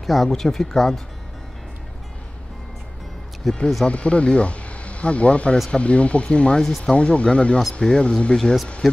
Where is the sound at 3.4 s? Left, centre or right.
Centre.